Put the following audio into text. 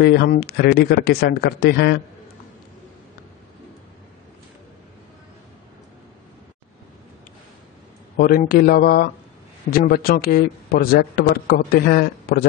हम रेडी करके सेंड करते हैं। और इनके अलावा जिन बच्चों के प्रोजेक्ट वर्क होते हैं, प्रोजेक्ट।